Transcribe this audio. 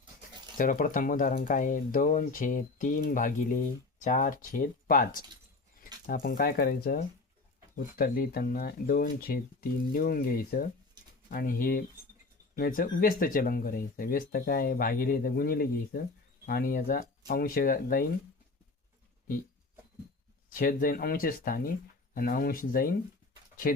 सर्वप्रथम उदाहरण काय आहे? 2/3 भागिले 4/5. आपण काय करायचं? उत्तर लिहिताना 2/3 लिहून घ्यायचं आणि हे याचं व्यस्त चलन करायचं. व्यस्त काय आहे? भागिले तर गुणिले घ्यायचं आणि याचा अंश जाईन, छेद जाईन अंशस्थानी आणि अंश जाईन. छेद.